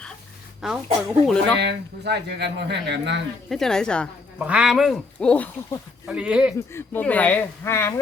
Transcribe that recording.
เอ้าข่อยก็ฮู้เลยเนาะ แม่นผู้ชายเจอกันบ่แม่นแบบนั้น เฮ็ดจังได๋ซะ บักฮามึง โอ้ อหลี บ่แม่น อยู่ไหนฮามึง